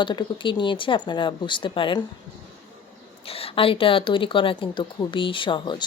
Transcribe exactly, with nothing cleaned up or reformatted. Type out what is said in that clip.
কতটুকু কি নিয়েছি আপনারা বুঝতে পারেন। আর এটা তৈরি করা কিন্তু খুবই সহজ।